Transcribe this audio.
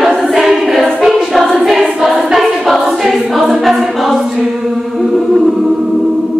And sandhills, beach balls and baseballs and basketballs, baseballs and basketballs too.